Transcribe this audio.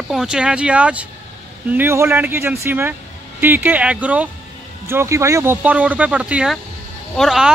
पहुंचे हैं जी आज न्यू हॉलैंड की एजेंसी में, टीके एग्रो, जो कि भाई भोपा रोड पे पड़ती है। और